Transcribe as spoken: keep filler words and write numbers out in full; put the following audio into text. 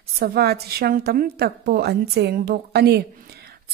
Sava chi hrang tam tak pawh an cheng bawk ani.